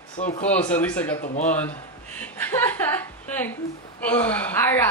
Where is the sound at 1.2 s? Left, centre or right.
Left.